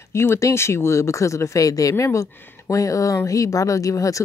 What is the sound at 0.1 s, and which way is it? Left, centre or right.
Speech, left.